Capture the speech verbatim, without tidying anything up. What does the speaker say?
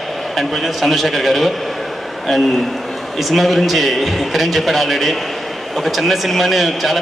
And producer Chandrasekhar గారు. And ఈ cinema గురించి కిరణ్ చెప్పాడు ఆల్రెడీ. ఒక చిన్న సినిమాని చాలా.